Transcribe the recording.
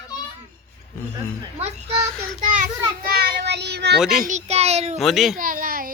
मस्त खेलता. मोदी? मोदी?